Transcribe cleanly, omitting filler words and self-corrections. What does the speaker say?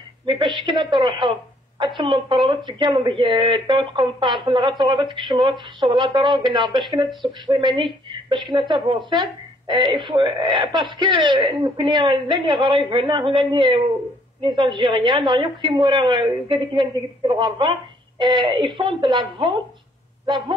Mais bac kan ad truḥeḍ, ad temmenṭreḍ, ad tegganeḍ deg ddaw tqenṭert, neɣ ad tuɣaleḍ ad tkecmeḍ, ad txesseḍ la drogue, neɣ bac kan ad tessukkseḍ iman-ik, bac kan ad tavansiḍ, il faut, parce que nekkni llan iɣriben, llan les Algériens, neɣ yakk timura, wigad i yellan deg lɣerba, ils font de la vente, la vente.